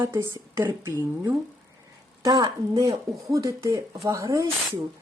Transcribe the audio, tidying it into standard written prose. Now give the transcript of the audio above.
Терпінню та не уходити в агресію.